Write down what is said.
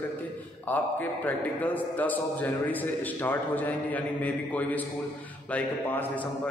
करके आपके practicals 10 of January से स्टार्ट हो जाएंगे, यानी मे भी कोई भी स्कूल लाइक 5 दिसंबर।